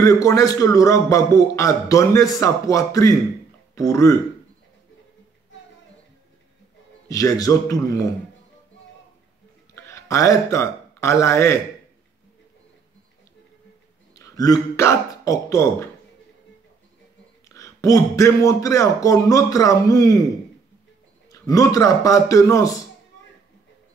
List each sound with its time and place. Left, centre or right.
0.0 s a man's voice: centre
7.1 s a man's voice: centre
9.8 s speech: centre
14.1 s speech: centre
17.5 s a man's voice: centre
21.3 s a man's voice: centre